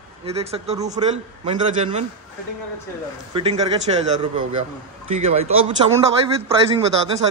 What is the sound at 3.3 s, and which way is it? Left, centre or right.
Speech, centre.